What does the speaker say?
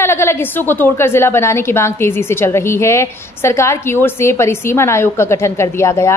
अलग अलग हिस्सों को तोड़कर जिला बनाने की मांग तेजी से चल रही है। सरकार की ओर से परिसीमन आयोग का गठन कर दिया गया।